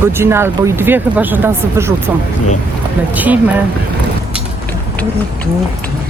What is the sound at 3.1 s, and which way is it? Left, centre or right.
Speech, centre.